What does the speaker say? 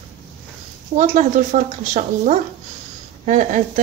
وتلاحظوا الفرق ان شاء الله.